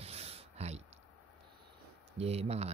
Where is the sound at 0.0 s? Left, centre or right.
Centre.